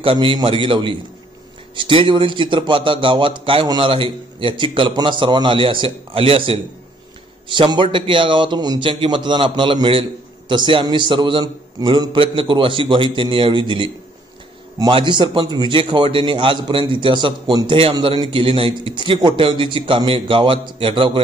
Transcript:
कामेही मार्गी लावली. स्टेजवरील चित्र पाहता गावात काय होणार आहे याची कल्पना सर्वांना आली असेल. 100% या गावातून उंचांकी मतदान आपणाला मिळेल, तसे आम्ही सर्वजण मिळून प्रयत्न करू, अशी ग्वाही त्यांनी यावेळी दिली. माजी सरपंच विजय खवाटे यांनी आजपर्यंत इतिहासात कोणत्याही आमदारांनी केली नाहीत इतकी कोट्यावधीची कामे गावात यड्रावकर.